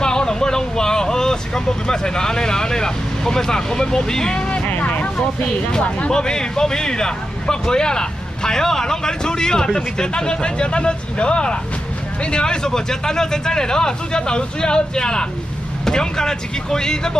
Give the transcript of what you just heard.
块两尾拢有啊！好，时间无紧，莫洗啦，按呢啦，按呢啦，讲欲啥？讲欲剥皮鱼。嘿嘿，剥皮鱼，剥皮鱼，剥皮鱼啦，剥皮啊啦，太好啊，拢共你处理好啊，转去食等好煎，食等好钱就好啊啦。你听我意思无？食等好煎煎的就好，煮只豆油水也好食啦。中间来一支鸡鱼，这无。